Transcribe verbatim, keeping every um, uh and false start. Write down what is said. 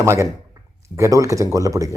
മകൻ ഘടോൽക്കചൻ കൊല്ലപ്പെടുകയാണ്.